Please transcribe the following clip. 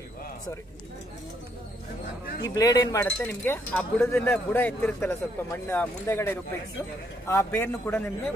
ಸಾರಿ, ಈ ಬ್ಲೇಡ್ ಏನ್ ಮಾಡುತ್ತೆ ನಿಮಗೆ, ಆ ಬುಡದಿಂದ ಬುಡ ಎತ್ತಿರುತ್ತಲ್ಲ ಸ್ವಲ್ಪ ಮಣ್ಣು ಮುಂದೆಗಡೆ ಇರೋ ಪೆಗ್ಸ್, ಆ ಬೇರ್ನು ಕೂಡ ನಿಮಗೆ.